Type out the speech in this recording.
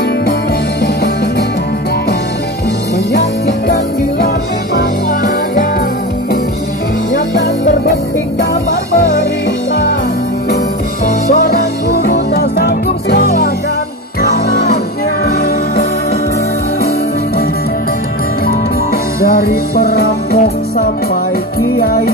Menyakitkan bila memang ada, nyata terbukti kabar berita. Seorang guru tak sanggup sekolahkan anaknya. Dari perampok sampai kiai.